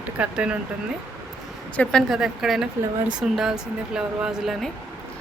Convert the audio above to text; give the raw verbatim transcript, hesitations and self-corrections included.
Curtain ఉంటుంది. చెప్పాను కదా, ఎక్కడైనా ఫ్లవర్స్ ఉండాల్సిందే, ఫ్లవర్ వాజులని.